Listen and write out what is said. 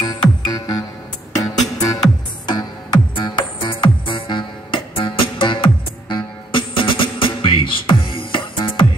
Bass.